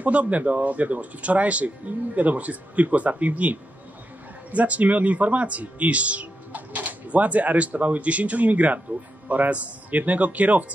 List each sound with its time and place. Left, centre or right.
0.0 s speech: right